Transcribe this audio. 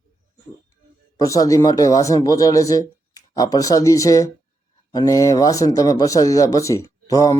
પ્રસાદી માટે વાસણ પહોંચાડે છે. આ પ્રસાદી છે અને વાસણ તમે પ્રસાદી દીધા પછી ધોવા.